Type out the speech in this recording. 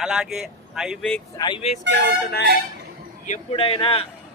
అలాగే హైవేస్కే ఉంటున్నాయి. ఎప్పుడైనా.